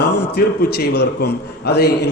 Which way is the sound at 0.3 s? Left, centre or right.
Left.